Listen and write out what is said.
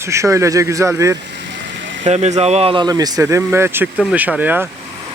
Şöylece güzel bir temiz hava alalım istedim ve çıktım dışarıya.